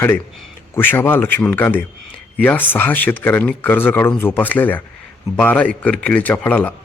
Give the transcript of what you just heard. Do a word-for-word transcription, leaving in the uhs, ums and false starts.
खाडे, कुशाबा लक्ष्मण कांदे या सहा शेतकऱ्यांनी कर्ज काढून जोपासलेल्या बारा एकर केळीच्या फडाला.